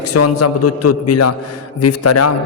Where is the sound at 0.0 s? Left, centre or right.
Left.